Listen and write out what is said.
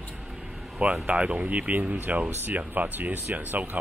可能帶動呢邊就私人發展、私人收購。